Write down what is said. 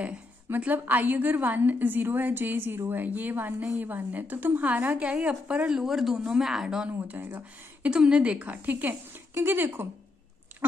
मतलब आई अगर 1 0 है, जे 0 है, ये 1 है, ये 1 है, तो तुम्हारा क्या है, अपर और लोअर दोनों में एड ऑन हो जाएगा। ये तुमने देखा, ठीक है। क्योंकि देखो।